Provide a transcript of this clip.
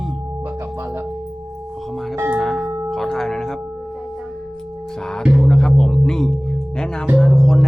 ว่ากลับบ้านแล้ว ขอเข้ามานะปู่นะ ขอถ่ายหน่อยนะครับ สาธุนะครับผมนี่แนะนำนะทุกคนนะ